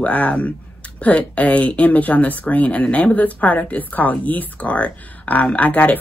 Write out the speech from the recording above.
Put a image on the screen, and the name of this product is called Yeastguard. I got it